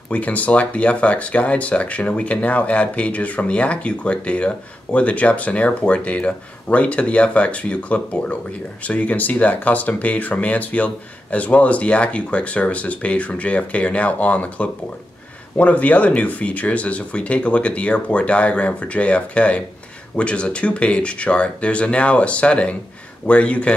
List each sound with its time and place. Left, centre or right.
0.1 s speech: left